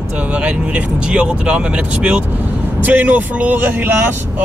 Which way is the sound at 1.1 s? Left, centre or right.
Centre.